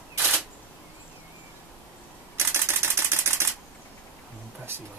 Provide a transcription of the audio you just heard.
Pass you.